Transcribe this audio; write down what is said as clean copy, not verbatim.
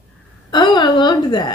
Oh, I loved that.